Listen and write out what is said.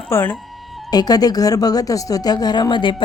आपण एखादे घर बघत असतो, त्या घरामध्ये.